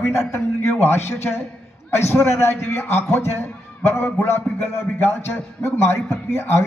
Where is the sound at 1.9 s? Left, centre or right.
Left.